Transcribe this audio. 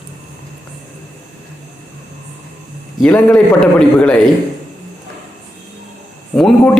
இளங்கலை பட்டப்படிப்புகளை முன்கூட்டி.